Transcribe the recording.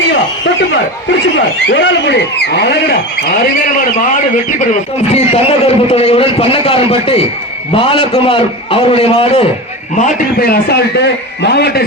தொட்டு பார், பிடிச்சு பார், ஒரு ஆள் முடி அழகுடா, அருமையான மாடு, மாடு வெற்றி பெறும். ஸ்ரீ தங்க கருப்பு துணையுடன் பண்ணக்காரன்பட்டி பாலகுமார் அவருடைய மாடு, மாட்டின் பெயர் அசால்ட்டு. மாவட்ட.